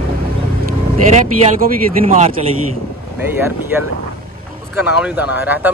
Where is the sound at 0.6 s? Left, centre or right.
Right.